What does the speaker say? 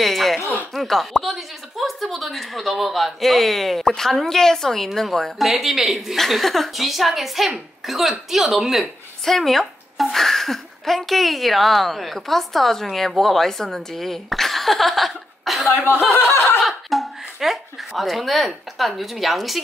예. 그러니까 모더니즘에서 포스트 모더니즘으로 넘어간. 예. 그 단계성이 있는 거예요. 레디메이드. 뒤샹의 샘 그걸 뛰어넘는. 샘이요? 팬케이크랑 네. 그 파스타 중에 뭐가 맛있었는지. 날 봐. 예? 아, 네. 저는 약간 요즘 양식.